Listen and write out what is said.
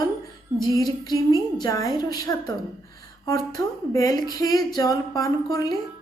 জির কৃমি যায় রসাতল। অর্থ, বেল খেয়ে জল পান করলে।